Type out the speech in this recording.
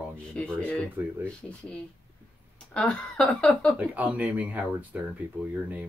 Wrong universe completely. She. Like, I'm naming Howard Stern people, you're naming.